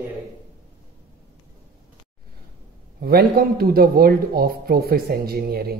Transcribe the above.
Welcome to the world of Profis Engineering.